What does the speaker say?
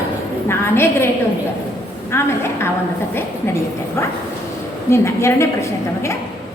ನಾನೇ ಗ್ರೇಟು ಅಂತ. ಆಮೇಲೆ ಆ ಒಂದು ಕತೆ ನಡೆಯುತ್ತೆ ಅಲ್ವಾ? ನಿನ್ನ ಎರಡನೇ ಪ್ರಶ್ನೆ ತಮಗೆ.